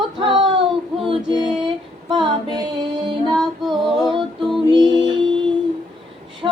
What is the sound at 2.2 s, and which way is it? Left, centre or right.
Music, centre.